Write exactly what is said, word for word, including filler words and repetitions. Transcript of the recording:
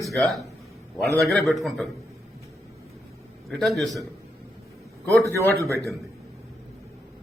గా వాళ్ళ దగ్గరే పెట్టుకుంటారు. రిటర్న్ చేశారు. కోర్టు చివాట్లు పెట్టింది.